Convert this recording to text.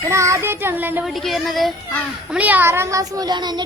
ഞാൻ ആദ്യമായിട്ടാണല്ലോ എന്റെ വീട്ടിലേക്ക് വരുന്നത്. നമ്മൾ ഈ 6ാം ക്ലാസ് മുതലാണ് എന്നെ.